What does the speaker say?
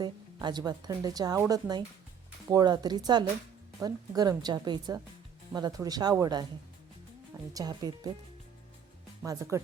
अजिबात थंड चहा आवडत नाही. पोळा तरी चालेल, पण गरम चहा प्यायचं मला थोडीशी आवड आहे. आणि चहा पेत पेत माझं.